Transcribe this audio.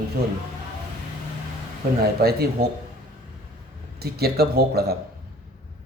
ชน เพิ่นให้ไปที่6ที่7กับ6แล้วครับ